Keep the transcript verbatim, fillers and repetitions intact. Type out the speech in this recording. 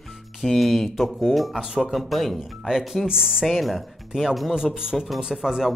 Que tocou a sua campainha. Aí aqui em cena tem algumas opções para você fazer.